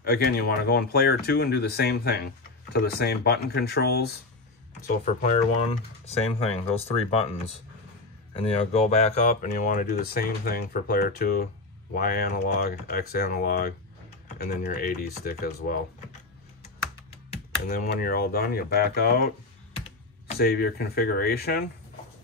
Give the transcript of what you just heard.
Again, you want to go in player two and do the same thing to the same button controls. So for player one, same thing, those three buttons. And then you'll go back up and you want to do the same thing for player two, Y analog, X analog, and then your AD stick as well. And then when you're all done, you back out, save your configuration.